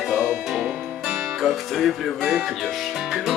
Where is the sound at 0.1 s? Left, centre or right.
Centre.